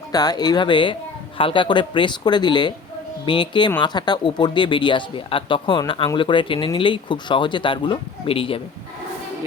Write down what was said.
এইভাবে হালকা করে প্রেস করে দিলে বেঁকে মাথাটা উপর দিয়ে বেরিয়ে আসবে, আর তখন আঙুলে করে টেনে নিলেই খুব সহজে তারগুলো বেরিয়ে যাবে।